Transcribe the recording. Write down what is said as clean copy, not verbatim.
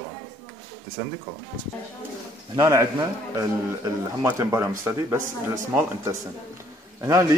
Descending colon. هنا عندنا الهماتين barium study بس ال small intestine. هنا.